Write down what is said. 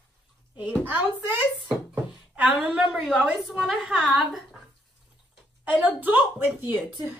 8 ounces. And remember, you always want to have an adult with you to